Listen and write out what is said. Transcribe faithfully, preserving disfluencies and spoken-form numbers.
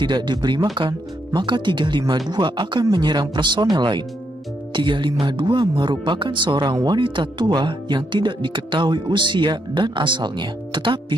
Tidak diberi makan, maka tiga lima dua akan menyerang personel lain. tiga lima dua merupakan seorang wanita tua yang tidak diketahui usia dan asalnya. Tetapi